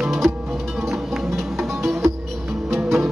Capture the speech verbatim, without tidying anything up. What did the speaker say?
(no speech)